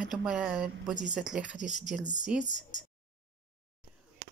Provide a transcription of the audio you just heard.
هادو هما البوديزات اللي خديت ديال الزيت.